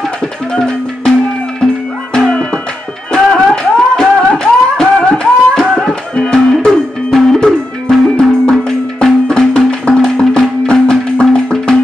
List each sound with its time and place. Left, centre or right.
0.5 s music: centre
3.1 s music: centre
9.7 s music: centre